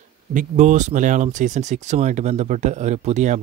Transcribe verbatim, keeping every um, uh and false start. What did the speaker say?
Big boss Malayalam season സിക്സുമായിട്ട് ബന്ധപ്പെട്ട് ഒരു പുതിയ.